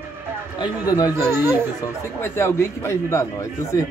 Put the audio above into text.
Ajuda nós aí, pessoal. Sei que vai ter alguém que vai ajudar nós, tenho certeza.